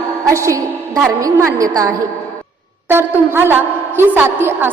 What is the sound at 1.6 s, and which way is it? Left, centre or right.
Speech, right.